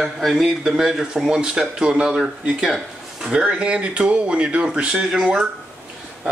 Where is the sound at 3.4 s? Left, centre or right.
Centre.